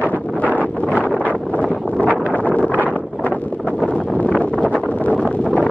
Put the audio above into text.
(no speech)